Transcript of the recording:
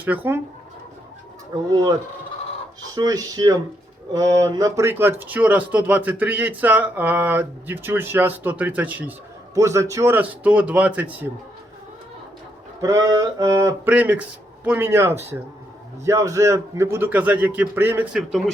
Шляхом. От. Що ще? Наприклад, вчора 123 яйця, а дівчуль зараз 136. Позавчора 127. Премікс помінявся. Я вже не буду казати, які премікси, тому